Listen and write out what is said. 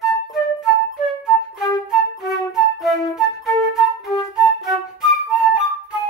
(no speech)